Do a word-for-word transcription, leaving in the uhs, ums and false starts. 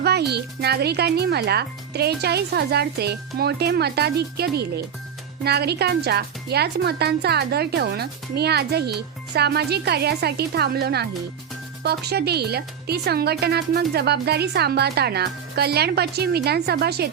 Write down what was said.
तेव्हाही नागरिकांनी मला त्रेचाळीस हजारचे मोठे मताधिक्य दिले. नागरिकांच्या याच मतांचा आदर ठेवून मी आजही सामाजिक कार्यासाठी थांबलो नाही. पक्ष देईल ती संघटनात्मक जबाबदारी सांभाळताना कल्याण पश्चिम विधानसभा.